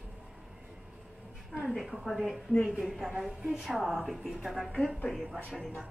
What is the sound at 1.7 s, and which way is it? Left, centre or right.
A woman's voice, centre.